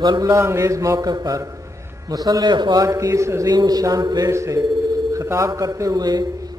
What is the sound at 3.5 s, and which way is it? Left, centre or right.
Speech, right.